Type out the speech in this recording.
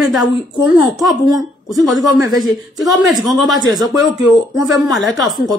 That we kò wọ́n kọ́ọ̀bù wọn, kò sí nǹkan tí gọ́ọ̀mẹ̀ntì fẹ́ ṣe. Tí gọ́ọ̀mẹ̀ntì gangan bá tiẹ̀ sọ pé òkè o, wọ́n fẹ́ mú Màláìkà fún nǹkan.